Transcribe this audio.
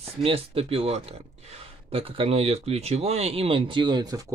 с места пилота, так как оно идет ключевое и монтируется в